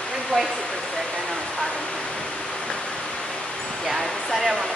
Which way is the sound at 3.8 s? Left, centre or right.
Centre.